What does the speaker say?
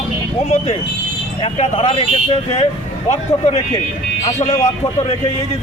ওমতে একটা ধারা রেখেছে যে অক্ষত রেখে, আসলে অক্ষত রেখে এই যে।